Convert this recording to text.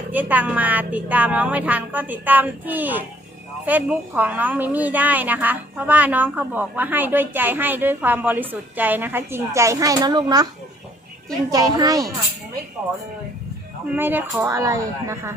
เจ๊ตังมาติดตามน้องไม่ทันก็ติดตามที่ Facebook ของน้องมิมี่ได้นะคะ เพราะว่าน้องเขาบอกว่าให้ด้วยใจให้ด้วยความบริสุทธิ์ใจนะคะ จริงใจให้เนอะลูกเนาะ จริงใจให้ ไม่ขอเลย ไม่ได้ขออะไรนะคะ